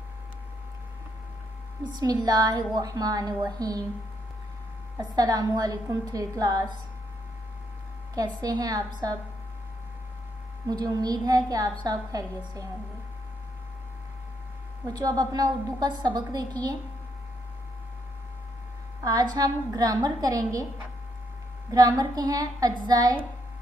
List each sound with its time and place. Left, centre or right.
1.8 s a woman's voice: right
4.9 s a woman's voice: right
8.1 s a woman's voice: right
10.7 s a woman's voice: right
14.9 s a woman's voice: right
19.0 s a woman's voice: right
21.6 s a woman's voice: right